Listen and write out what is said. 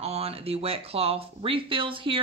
On the wet cloth refills here.